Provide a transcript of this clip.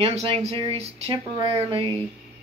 Sing series temporarily.